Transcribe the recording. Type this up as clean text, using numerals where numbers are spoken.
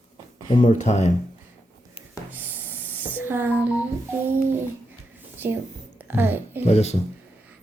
One more time. 3, 2, 6. 아, 맞았어.